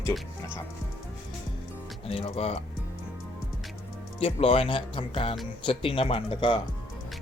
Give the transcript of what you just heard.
จุดนะครับ อันนี้เราก็ เรียบร้อยนะฮะทำการ setting น้ำมันแล้วก็